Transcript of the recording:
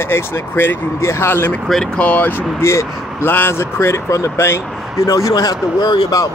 Excellent credit. You can get high limit credit cards. You can get lines of credit from the bank. You know, you don't have to worry about